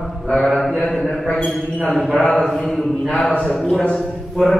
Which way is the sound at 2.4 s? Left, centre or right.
Centre.